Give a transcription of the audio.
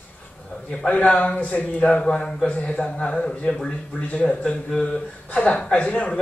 이게 빨강색이라고 하는 것에 해당하는 우리의 물리적인 어떤 그 파장까지는 우리가.